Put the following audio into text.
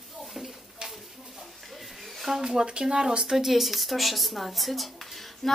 Колготки на рост 110-116. На